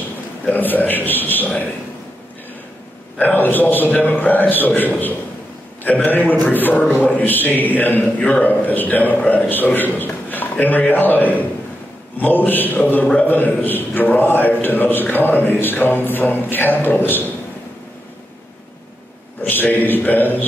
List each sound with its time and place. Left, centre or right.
0.5 s a man's voice: left
3.2 s a man's voice: left
19.4 s a man's voice: left